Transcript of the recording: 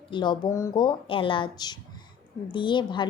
লবঙ্গ, এলাচ দিয়ে ভালো।